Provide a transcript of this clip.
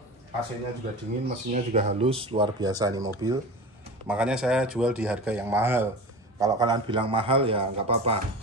AC-nya juga dingin, mesinnya juga halus, luar biasa ini mobil. Makanya saya jual di harga yang mahal. Kalau kalian bilang mahal ya nggak apa-apa.